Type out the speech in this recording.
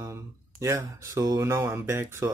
Yeah, so now I'm back. So